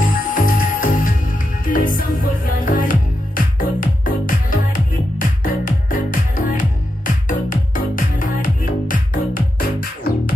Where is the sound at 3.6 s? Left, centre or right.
Left.